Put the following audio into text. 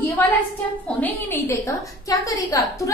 ये वाला स्टेप होने ही नहीं देगा। क्या करेगा? तुरंत।